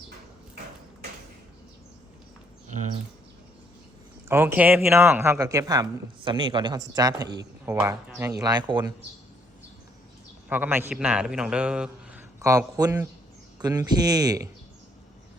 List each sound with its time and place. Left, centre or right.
4.3 s speech: centre
10.5 s a man's voice: centre